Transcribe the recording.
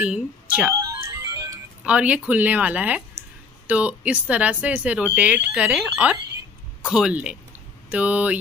3, 4 और ये खुलने वाला है। तो इस तरह से इसे रोटेट करें और खोल लें। तो।